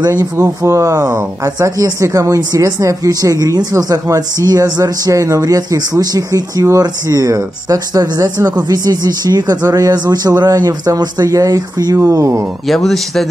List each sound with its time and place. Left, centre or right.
0.2 s speech: right
12.6 s speech: centre